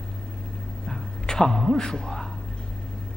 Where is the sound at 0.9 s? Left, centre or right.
Centre.